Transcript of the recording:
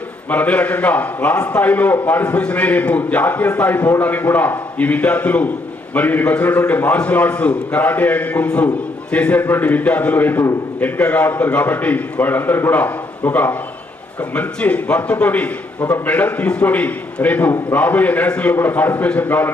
మరి అదే రకంగా రాష్ట్ర స్థాయిలో పార్టిసిపేషన్ అయ్యి రేపు జాతీయ స్థాయి పోవడానికి కూడా ఈ విద్యార్థులు, మరి వీరికి వచ్చినటువంటి martial arts, karate and kung fu చేసేటువంటి విద్యార్థులు రేపు ఎంపిక కావడతారు. కాబట్టి వాళ్ళందరూ కూడా ఒక మంచి వర్త్తోని ఒక మెడల్ తీసుకొని రేపు రాబోయే నేషనల్ కూడా పార్టిసిపేషన్ కావాలని.